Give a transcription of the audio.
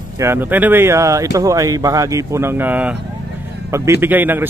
Yan. But anyway, ito ho ay bahagi po ng pagbibigay ng